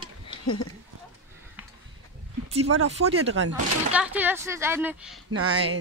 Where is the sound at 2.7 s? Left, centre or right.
Right.